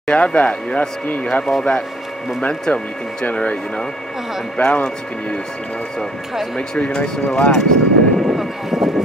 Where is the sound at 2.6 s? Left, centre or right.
Left.